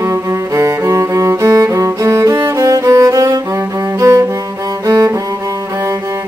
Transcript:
(no speech)